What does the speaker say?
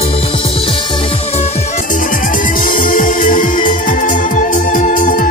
(no speech)